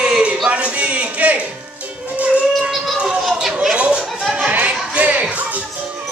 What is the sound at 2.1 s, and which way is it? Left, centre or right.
Music, right.